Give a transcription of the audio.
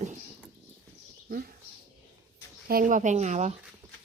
ฮะ แพงบ่แพงหาบ่?